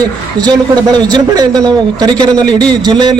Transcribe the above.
ನಿಜವಾಗ್ಲೂ ಕೂಡ ಬಹಳ ವಿಜೃಂಭಣೆಯಿಂದ ನಾವು ತರೀಕೆರೆಯಲ್ಲಿ ಇಡೀ ಜಿಲ್ಲೆಯಲ್ಲಿ.